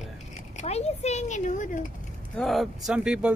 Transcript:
Why are you saying in Urdu? Some people.